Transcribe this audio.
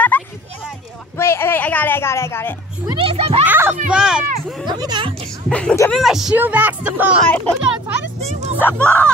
Wait, okay, I got it, I got it, I got it. We need some help. Ow, fuck. No, we don't. Give me my shoe back, Stefan. We gotta tie the steering wheel. Stefan!